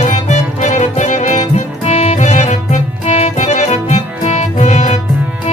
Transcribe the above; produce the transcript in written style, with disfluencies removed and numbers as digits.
(no speech)